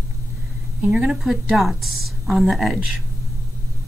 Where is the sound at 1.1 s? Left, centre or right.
Centre.